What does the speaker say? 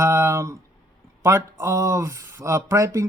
Part of prepping.